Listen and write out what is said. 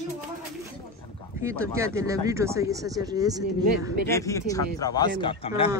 ཕིའི་རྡོ་བཀྱག་དེ་ལའི་བྲེ་རི་འགྲོ་ས་གི་ས་ཆ་རེད་ཟེར་དེ་ནས་ཡ། ये भी एक छात्रावास का कमरा है।